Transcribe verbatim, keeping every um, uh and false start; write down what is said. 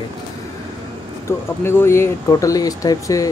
तो अपने को ये टोटली इस टाइप से।